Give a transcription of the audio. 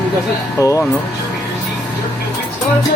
Oo, ano?